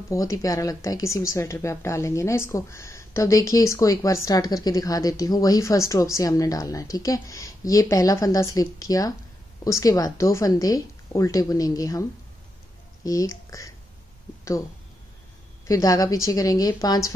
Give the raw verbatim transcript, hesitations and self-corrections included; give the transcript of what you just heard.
बहुत ही प्यारा लगता है, किसी भी स्वेटर पे आप डालेंगे ना इसको। तो अब देखिए इसको एक बार स्टार्ट करके दिखा देती हूँ। वही फर्स्ट रो से हमने डालना है, ठीक है। ये पहला फंदा स्लिप किया, उसके बाद दो फंदे उल्टे बुनेंगे हम, एक दो, फिर धागा पीछे करेंगे, पांच।